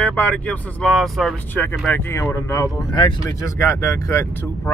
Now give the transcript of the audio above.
Everybody, Gibson's Lawn Service checking back in with another one. Actually, just got done cutting two.